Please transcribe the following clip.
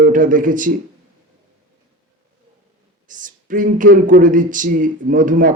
ওঠা দেখেছি। স্প্রিঙ্কেল করে দিচ্ছি।